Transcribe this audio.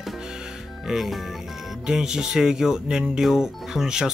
電子制御燃料噴射。